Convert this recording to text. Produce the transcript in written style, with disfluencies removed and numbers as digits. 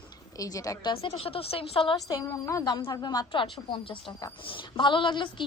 এই যেটা একটা আছে, এটার সাথে সেম সালোয়ার, সেম ওড়না, দাম থাকবে মাত্র 850 টাকা। ভালো লাগলে।